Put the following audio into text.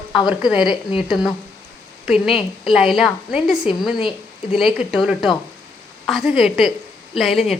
അവർക്ക് നേരെ നീട്ടുന്നു. പിന്നെ ലൈല, നിന്റെ സിമ്മ് നീ ഇതിലേക്ക് ഇട്ടോലുട്ടോ. അത് കേട്ട് ലൈല.